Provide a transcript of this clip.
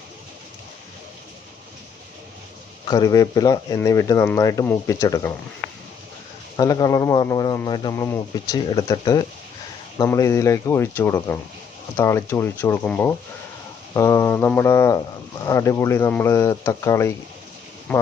കറിവേപ്പില എന്നിവയിട്ട് നന്നായിട്ട് മൂപ്പിച്ചെടുക്കണം. നല്ല കളർ മാറുന്ന പോലെ നന്നായിട്ട് നമ്മൾ മൂപ്പിച്ച് എടുത്തിട്ട് നമ്മൾ ഇതിലേക്ക് ഒഴിച്ച് കൊടുക്കണം. താളിച്ച് ഒഴിച്ച് കൊടുക്കുമ്പോൾ നമ്മുടെ അടിപൊളി നമ്മൾ തക്കാളി.